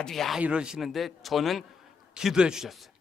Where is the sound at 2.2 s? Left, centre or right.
Right.